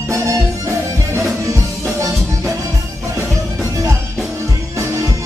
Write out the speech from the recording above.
Parece que le digo que no puedo olvidar.